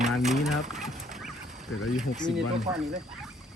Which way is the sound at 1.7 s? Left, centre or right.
Left.